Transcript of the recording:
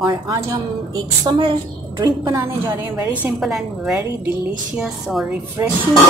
और आज हम एक समर ड्रिंक बनाने जा रहे हैं, very simple and very delicious और रिफ्रेशिंग।